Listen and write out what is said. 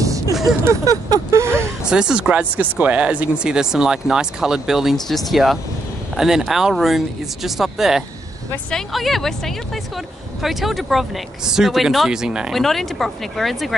So this is Gradska Square. As you can see, there's some like nice colored buildings just here. And then our room is just up there. We're staying, oh yeah, we're staying at a place called Hotel Dubrovnik. Super confusing name. We're not in Dubrovnik, we're in Zagreb.